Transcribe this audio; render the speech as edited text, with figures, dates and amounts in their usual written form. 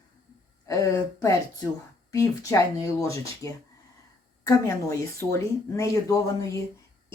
Перцю пів чайної ложечки кам'яної солі, нейодованої.